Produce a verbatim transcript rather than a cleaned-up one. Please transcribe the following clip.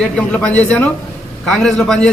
State కమిటీలో పనిచేశాను, కాంగ్రెస్లో పనిచేశాను.